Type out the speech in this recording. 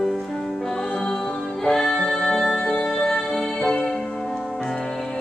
Oh, night.